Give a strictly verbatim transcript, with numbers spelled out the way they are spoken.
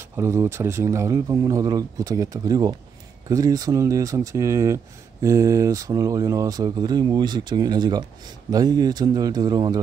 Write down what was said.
하루 두 차례씩 나를 방문하도록 부탁했다. 그리고 그들이 손을 내 상처에 손을 올려놓아서 그들의 무의식적인 에너지가 나에게 전달되도록 만들었다.